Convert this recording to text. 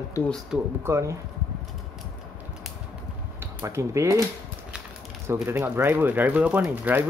Tools untuk buka ni. Parking tepi. So kita tengok driver. Driver apa ni? Driver.